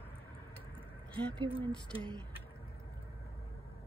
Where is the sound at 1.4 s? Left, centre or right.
Centre.